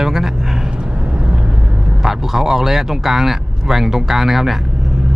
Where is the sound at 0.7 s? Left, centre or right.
Right.